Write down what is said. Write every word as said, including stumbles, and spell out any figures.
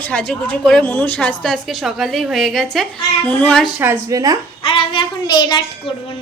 সাজুগুজু করে মনু সাজতে আজকে সকালেই হয়ে গেছে, মনু আর সাজবে না। আর আমি এখন নেল আর্ট করবো।